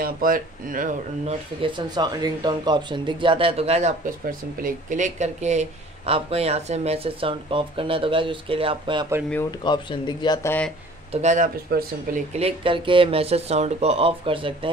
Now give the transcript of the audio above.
यहाँ पर notification sound ringtone का ऑप्शन दिख जाता है। तो गाइस आपको इस पर सिंपली क्लिक करके आपको यहाँ से मैसेज साउंड को ऑफ करना है। तो गाइस उसके लिए आपको यहाँ पर म्यूट का ऑप्शन दिख जाता है। तो गाइस आप इस पर सिंपली क्लिक करके मैसेज साउंड को ऑफ कर सकते हैं।